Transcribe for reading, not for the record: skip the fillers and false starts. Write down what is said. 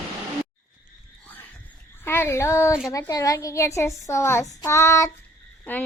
Hello, તો અત્યારે વાગી ગયા છે 7:15.